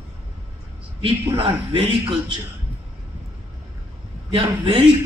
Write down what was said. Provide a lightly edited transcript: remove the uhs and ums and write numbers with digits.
People are very cultured. They are very